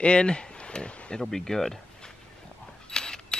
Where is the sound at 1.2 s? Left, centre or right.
Centre.